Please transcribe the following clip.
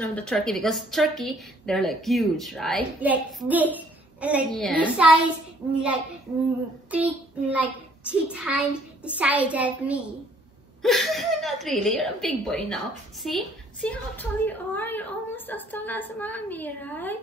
Of the turkey, because turkey, they're like huge, right? Like this, and like this size, like three, like 2 times the size of me. Not really. You're a big boy now. See? See how tall you are? You're almost as tall as mommy, right?